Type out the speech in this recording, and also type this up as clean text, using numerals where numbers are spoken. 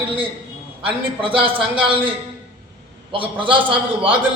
అన్ని ప్రజా సంఘాలని, ఒక ప్రజాస్వామిక వాదుల్ని.